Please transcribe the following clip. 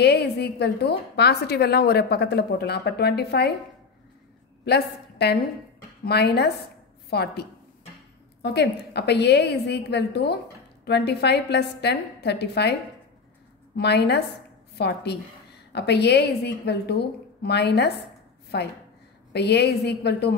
A is equal to positive எல்லாம் ஒரு பக்கத்தில் போட்டலாம். அப்போ 25 plus 10 minus 40. Okay, அப்போ A is equal to 25 plus 10 35 minus 40. அப்போ A is equal to minus 5. அப்போ A is equal to